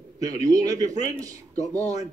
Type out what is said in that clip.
Now, do you all have your friends? Got mine.